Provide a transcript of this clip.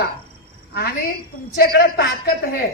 आणि तुमच्याकडे ताकद आहे.